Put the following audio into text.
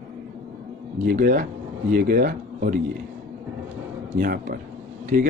ये गया, ये गया और ये यहाँ पर, ठीक है।